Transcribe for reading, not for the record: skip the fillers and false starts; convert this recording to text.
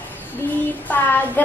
Di pagar.